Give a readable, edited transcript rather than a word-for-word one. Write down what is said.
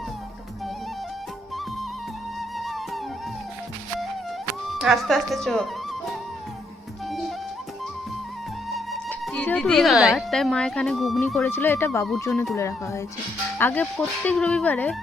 আস্তে আস্তে চোখ। যেহেতু রবিবার, তাই মা এখানে ঘুগনি করেছিল, এটা বাবুর জন্য তুলে রাখা হয়েছে। আগে প্রত্যেক রবিবারে।